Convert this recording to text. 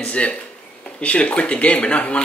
Zip. He should have quit the game, but no, he wanted.